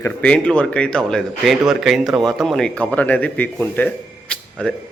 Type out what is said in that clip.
ఇక్కడ పెయింట్లు వర్క్ అయితే అవ్వలేదు. పెయింట్ వర్క్ అయిన తర్వాత మనం ఈ కవర్ అనేది పీక్కుంటే అదే.